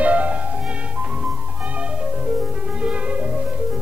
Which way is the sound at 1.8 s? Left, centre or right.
Centre.